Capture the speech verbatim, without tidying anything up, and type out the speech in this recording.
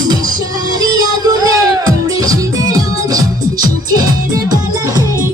নেশারি আগুনে পুড়েছি রে আজ সুখের বেলাতে।